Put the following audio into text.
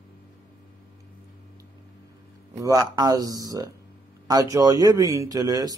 و از عجایب این طلسم.